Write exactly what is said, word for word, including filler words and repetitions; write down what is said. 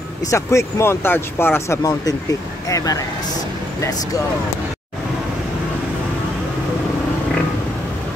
Isa quick montage para sa Mountain Peak Everest. Let's go!